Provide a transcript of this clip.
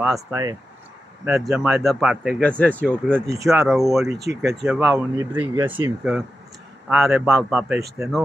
Asta e. Mergem mai departe. Găsesc eu o crăticioară, o olicică, ceva, un ibric, găsim că are balta pește, nu?